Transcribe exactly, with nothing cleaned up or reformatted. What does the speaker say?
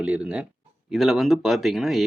சொல்லியிருந்தேன். இதில் வந்து பார்த்தீங்கன்னா.